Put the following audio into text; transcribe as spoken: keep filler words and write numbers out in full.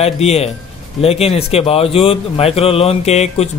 दी है, लेकिन इसके बावजूद माइक्रो लोन के कुछ।